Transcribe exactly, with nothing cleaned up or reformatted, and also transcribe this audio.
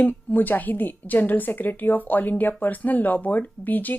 Mujahidi, General Secretary of All India Personal Law Board B G.